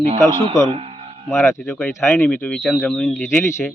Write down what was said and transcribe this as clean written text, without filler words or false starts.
નિકાલ શું કરું? મારાથી તો કંઈ થાય નહીં. મેં તો વેચાણ જમીન લીધેલી છે.